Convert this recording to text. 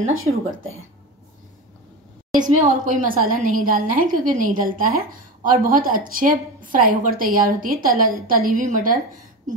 करना शुरू करते हैं। इसमें और कोई मसाला नहीं डालना है क्योंकि नहीं डलता है और बहुत अच्छे फ्राई होकर तैयार होती है। तली हुई मटर।